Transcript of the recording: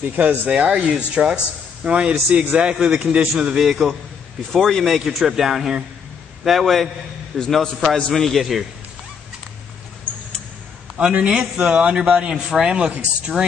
Because they are used trucks, we want you to see exactly the condition of the vehicle before you make your trip down here. That way, there's no surprises when you get here. Underneath, the underbody and frame look extremely